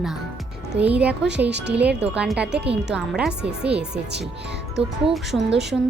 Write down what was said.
না। তো এই দেখো, সেই স্টিলের দোকানটাতে কিন্তু আমরা শেষে এসেছি। তো খুব সুন্দর সুন্দর।